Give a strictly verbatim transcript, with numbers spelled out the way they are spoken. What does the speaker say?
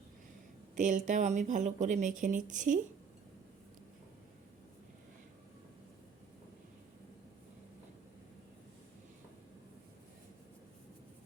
তেলটাও আমি ভালো করে মেখে নিচ্ছি।